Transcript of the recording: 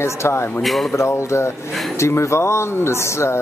Years' time, when you're all a bit older, do you move on? Does